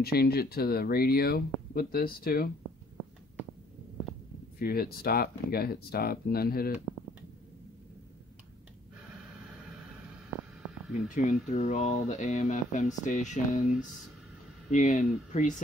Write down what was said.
Change it to the radio with this too. If you hit stop, you gotta hit stop and then hit it. You can tune through all the AM/FM stations. You can preset.